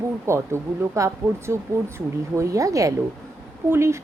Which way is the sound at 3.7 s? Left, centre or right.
Right.